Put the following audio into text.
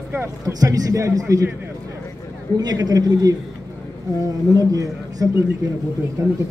Сами себя обеспечить. У некоторых людей многие сотрудники работают, кому-то.